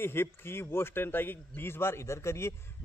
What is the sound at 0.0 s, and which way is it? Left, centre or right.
Speech, left.